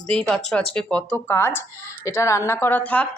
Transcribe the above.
বুঝতেই পারছো আজকে কত কাজ। এটা রান্না করা থাক।